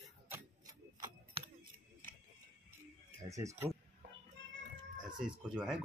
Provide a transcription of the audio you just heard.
ऐसे इसको जो है।